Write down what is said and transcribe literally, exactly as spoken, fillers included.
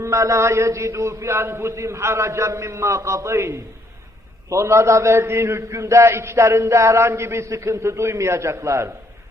لَا يَجِدُوا فِي أَنْفُسِهِمْ حَرَجًا مِمَّا قَضَيْتَ. Sonra da verdiğin hükümde içlerinde herhangi bir sıkıntı duymayacaklar.